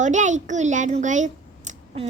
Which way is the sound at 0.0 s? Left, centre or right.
Right.